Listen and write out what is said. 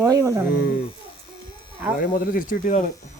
പോയി. പോയ മുതൽ തിരിച്ചു കിട്ടിയതാണ്.